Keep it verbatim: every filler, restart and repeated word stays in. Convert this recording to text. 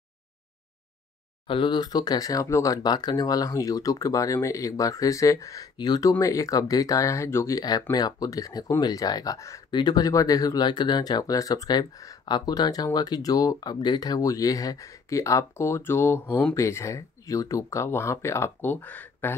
Hello दोस्तों, कैसे हैं आप लोग। आज बात करने वाला हूं यूट्यूब के बारे में। एक बार फिर से यूट्यूब में एक अपडेट आया है जो कि ऐप में आपको देखने को मिल जाएगा। वीडियो पहली बार देखें तो लाइक कर देना, चैनल को सब्सक्राइब। आपको बताना चाहूँगा कि जो अपडेट है वो ये है कि आपको जो होम पेज है यूट्यूब का, वहाँ पे आपको पहले।